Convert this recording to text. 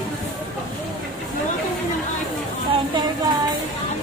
Kain tayo, guys.